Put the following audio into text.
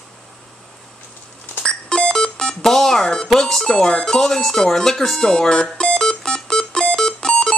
Bar, bookstore, clothing store, liquor store.